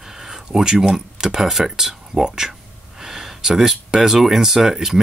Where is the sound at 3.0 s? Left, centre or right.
Centre.